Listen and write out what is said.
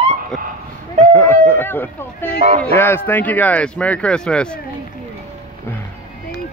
Thank you. Yes, thank you guys. Merry Christmas. Thank you.